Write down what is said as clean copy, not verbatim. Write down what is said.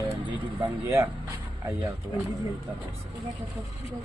যেটুকু বাঙ্গিয়া আইয়া তো এটা করছে।